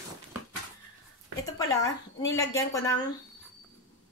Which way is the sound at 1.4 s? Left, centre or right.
Centre.